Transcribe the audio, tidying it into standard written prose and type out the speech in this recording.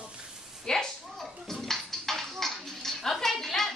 יש? אוקיי, גלעד.